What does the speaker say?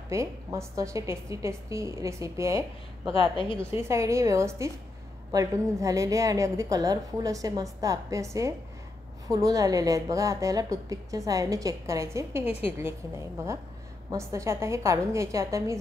आप्पे मस्त असे tasty tasty recipe आहे. बघा, आता ही दुसरी साईडही व्यवस्थित पलटून झालेली आहे आणि अगदी कलरफुल असे मस्त आप्पे असे फुलून आलेले आहेत. बघा, आता याला टूथपिकच्या सहाय्याने चेक करायचे की हे शिजले की नाही. बघा, मस्त असे आता हे काढून घ्यायचे. आता मी